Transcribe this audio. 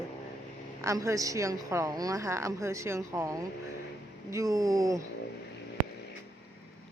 อำเภอเชียงของนะคะอำเภอเชียงของ อยู่